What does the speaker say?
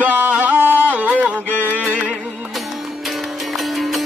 गाओगे।